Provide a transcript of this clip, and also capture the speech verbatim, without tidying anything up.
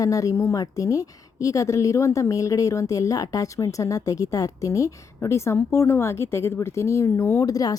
Remove ಮಾಡ್ತೀನಿ. ಈಗ ಅದರಲ್ಲಿರುವಂಥ ಮೇಲ್ಗಡೆ ಇರುವಂಥ ಎಲ್ಲ ಅಟ್ಯಾಚ್ಮೆಂಟ್ಸನ್ನು ತೆಗಿತಾ ಇರ್ತೀನಿ. ನೋಡಿ, ಸಂಪೂರ್ಣವಾಗಿ ತೆಗೆದುಬಿಡ್ತೀನಿ. ನೀವು ನೋಡಿದ್ರೆ.